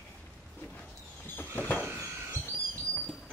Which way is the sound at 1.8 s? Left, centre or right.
Right.